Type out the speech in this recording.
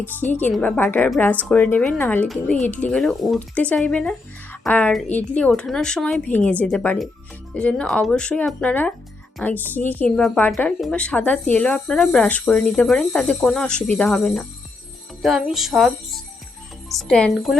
ঘি কিংবা butter brush করে নেবেন, নাহলে কিন্তু ইডলিগুলো উঠতে চাইবে না আর ইডলি ওঠানোর সময় ভেঙে যেতে পারে। এজন্য অবশ্যই আপনারা ঘি কিংবা বাটার কিংবা সাদা তেলও আপনারা ব্রাশ করে নিতে পারেন, তাতে কোনো অসুবিধা হবে না। তো আমি সব স্ট্যান্ডগুলো।